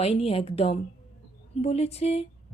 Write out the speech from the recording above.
হয়নি একদম। বলেছে।